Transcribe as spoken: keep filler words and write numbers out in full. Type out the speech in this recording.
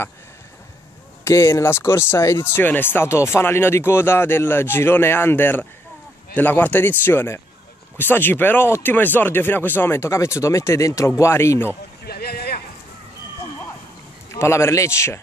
Che nella scorsa edizione è stato fanalino di coda del girone under della quarta edizione. Quest'oggi però ottimo esordio fino a questo momento. Capezzuto mette dentro Guarino. Palla per Lecce.